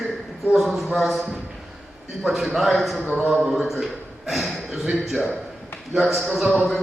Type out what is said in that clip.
У кожного з нас, і починається дорога велике життя. Як сказав один